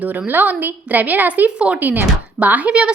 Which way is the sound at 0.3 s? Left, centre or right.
Right.